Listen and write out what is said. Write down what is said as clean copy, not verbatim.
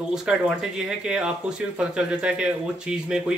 तो उसका एडवांटेज ये है कि आपको उसी वक्त पता चल जाता है कि वो चीज़ में कोई।